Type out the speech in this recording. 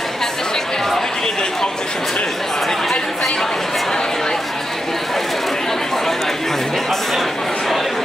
I didn't say anything.